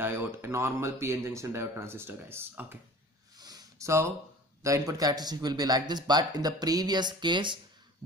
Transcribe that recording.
Diode, a normal PN junction diode transistor, guys. Okay, so the input characteristic will be like this, but in the previous case